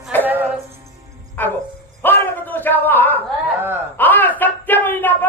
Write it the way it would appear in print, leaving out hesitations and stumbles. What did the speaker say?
అగో పార్వతి చూశావా? ఆ సత్యమైన.